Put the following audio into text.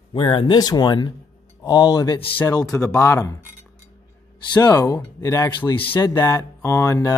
Where on this one, all of it settled to the bottom. So it actually said that on